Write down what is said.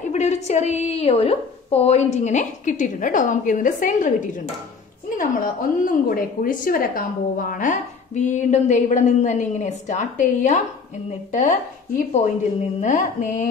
ഇവിടെ ഒരു ചെറിയ ഒരു പോയിന്റ് ഇങ്ങനെ കിട്ടിയിട്ടുണ്ട് കേട്ടോ. നമുക്ക് ഇതിന്റെ സെന്റർ കിട്ടിയിട്ടുണ്ട്. ഇനി നമ്മൾ ഒന്നും കൂടെ കുഴിച്ചു വരക്കാൻ പോവാണ്. വീണ്ടും ദേ ഇവിടെ നിന്ന് തന്നെ ഇങ്ങനെ സ്റ്റാർട്ട് ചെയ്യാം. എന്നിട്ട് ഈ പോയിന്റിൽ നിന്ന്